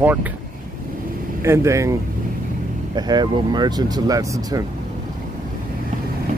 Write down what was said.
Park, and then ahead we'll merge into Lexington.